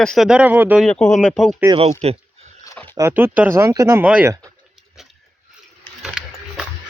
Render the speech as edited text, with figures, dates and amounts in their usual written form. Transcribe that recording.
Це дерево, до якого ми палки валки. А тут тарзанки немає.